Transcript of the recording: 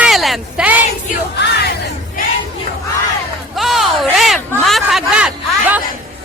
Ireland! Thank you, Ireland! Thank you, Ireland! Go Rev Mahagat! Go!